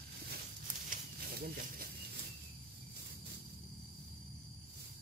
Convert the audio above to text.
Một anh chị.